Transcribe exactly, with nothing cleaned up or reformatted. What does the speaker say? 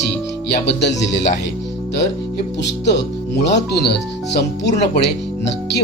याबद्दल दिलेलं आहे. तर हे पुस्तक मुळातूनच संपूर्णपणे नक्की.